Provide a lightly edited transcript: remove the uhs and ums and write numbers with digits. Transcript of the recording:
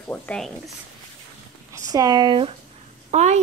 Things. So I